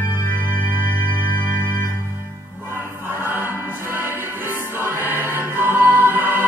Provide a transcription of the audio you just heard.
Qual falange di Cristo Redentore.